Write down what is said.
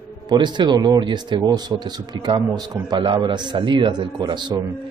Por este dolor y este gozo te suplicamos con palabras salidas del corazón.